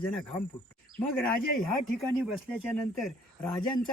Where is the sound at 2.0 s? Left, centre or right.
Centre.